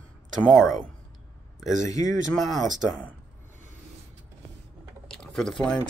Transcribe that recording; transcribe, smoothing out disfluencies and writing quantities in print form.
Tomorrow is a huge milestone for the Flame.